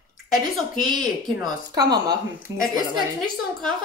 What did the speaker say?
Es ist okay, Kinos. Kann man machen. Muss man aber Es ist jetzt nicht so ein Kracher.